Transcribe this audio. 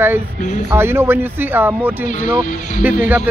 Guys, you know, when you see more teams, you know, beefing up.